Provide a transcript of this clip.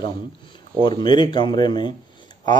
रहा हूँ और मेरे कमरे में।